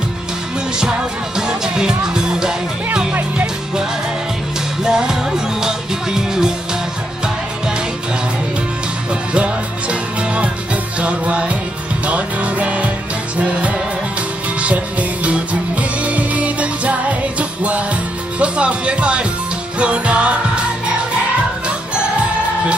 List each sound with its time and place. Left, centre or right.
1.4 s music: centre
2.9 s music: right
4.8 s music: centre
9.3 s music: right